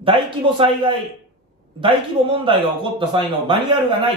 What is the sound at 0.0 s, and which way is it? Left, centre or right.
A man's voice, centre.